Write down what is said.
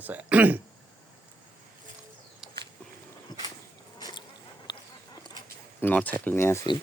Motorcycle নিয়ে আসি।